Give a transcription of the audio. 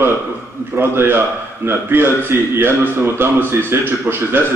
Prodaja na pijaci i jednostavno tamo se iseče po 60